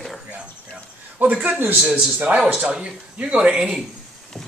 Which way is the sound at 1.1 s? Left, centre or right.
Right.